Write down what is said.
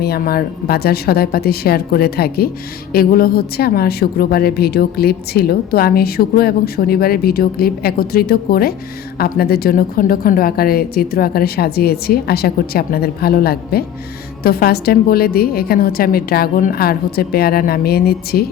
আমার বাজার সদাইপাতি শেয়ার করে থাকি। এগুলো হচ্ছে আমার শুক্রবারের ভিডিও ক্লিপ ছিল। তো আমি শুক্র এবং শনিবারের ভিডিও ক্লিপ একত্রিত করে আপনাদের জন্য খণ্ড খণ্ড আকারে চিত্র আকারে সাজিয়েছি। আশা করছি আপনাদের ভালো লাগবে। তো ফার্স্ট টাইম বলে দিই, এখানে হচ্ছে আমি ড্রাগন আর হচ্ছে পেয়ারা নামিয়ে নিচ্ছি।